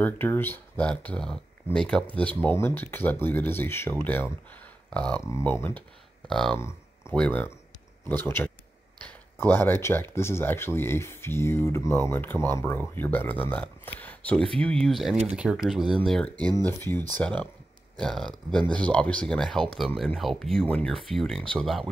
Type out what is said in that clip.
Characters that make up this moment, because I believe it is a showdown moment. Wait a minute. Let's go check. Glad I checked. This is actually a feud moment. Come on, bro. You're better than that. So if you use any of the characters within there in the feud setup, then this is obviously going to help them and help you when you're feuding. So that